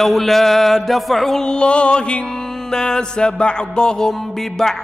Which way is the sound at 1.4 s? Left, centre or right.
Left.